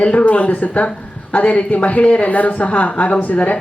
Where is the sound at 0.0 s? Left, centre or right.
Left.